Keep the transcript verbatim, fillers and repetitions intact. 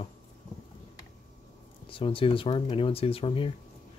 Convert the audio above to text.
Someone see this worm? Anyone see this worm here?